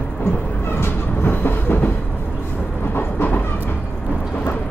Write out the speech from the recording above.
(no speech)